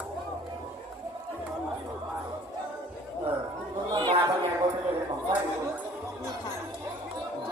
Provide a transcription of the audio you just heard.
เออ เพิ่นมาเพิ่นแม่เพิ่นไปเฮ็ดบั้งไฟ